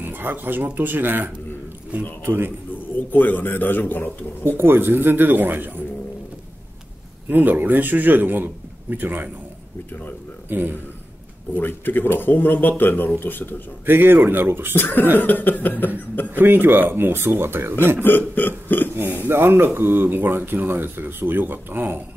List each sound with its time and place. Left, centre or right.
0.0 s speech: right
3.1 s speech: left
4.4 s speech: right
7.2 s speech: right
10.5 s speech: right
11.5 s speech: left
13.8 s speech: right
14.8 s speech: left
16.3 s speech: right
18.0 s speech: left
18.9 s speech: right